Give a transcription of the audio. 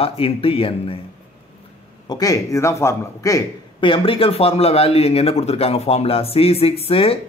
Into n. Okay, இதுதான் formula. Okay, இப்போ empirical formula value இங்கே என்ன கொடுத்துருக்காங்க? Formula C6.